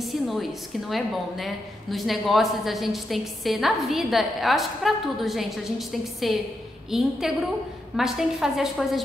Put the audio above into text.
Ensinou isso, que não é bom, né? Nos negócios a gente tem que ser, na vida, eu acho que pra tudo, gente, a gente tem que ser íntegro, mas tem que fazer as coisas.